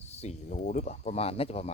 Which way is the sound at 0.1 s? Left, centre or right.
Left.